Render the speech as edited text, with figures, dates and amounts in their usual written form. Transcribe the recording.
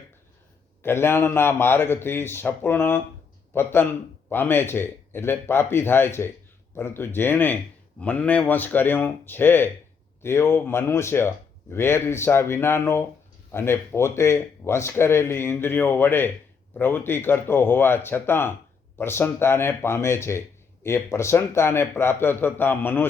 કલ્યાણના માર્ગથી સંપૂર્ણ પતન પામે છે, એટલે પાપી થાય છે. પરંતુ જેણે મનને વશ કર્યું છે તેવો મનુષ્ય વેર ઈર્ષા વિનાનો અને પોતે વશ કરેલી ઇન્દ્રિયો વડે પ્રવૃત્તિ કરતો હોવા છતાં પ્રસન્નતાને પામે છે. એ પ્રસન્નતાને પ્રાપ્ત થતાં મનુષ્ય.